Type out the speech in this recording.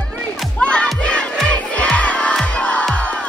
3, 1, 2, 3, Siena!